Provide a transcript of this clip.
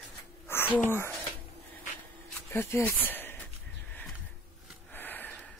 Фу, капец.